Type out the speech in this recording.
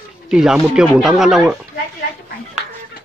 Trị giá 1.400.000 đồng ạ.